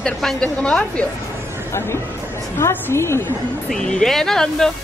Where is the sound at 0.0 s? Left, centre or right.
Centre.